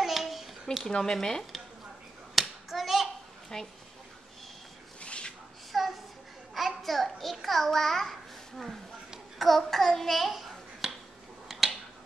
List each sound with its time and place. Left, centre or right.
0.0 s a sound: centre
0.8 s speech: centre
2.3 s clapping: centre
3.5 s speech: centre
5.0 s rub: left
5.7 s a sound: centre
6.5 s a child's voice: centre
11.4 s finger snapping: centre